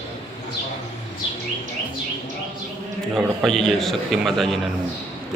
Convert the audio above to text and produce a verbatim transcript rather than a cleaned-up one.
આપણે પહોંચી જઈએ શક્તિ માતાજીના.